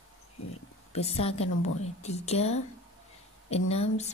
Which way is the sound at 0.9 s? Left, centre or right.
Centre.